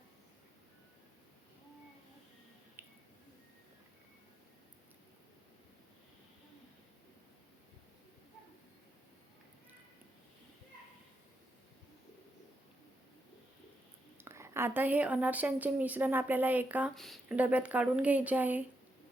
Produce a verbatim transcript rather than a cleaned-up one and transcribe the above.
आता हे अनारशांचे मिश्रण आपल्याला एका डब्यात काढून घ्यायचे आहे.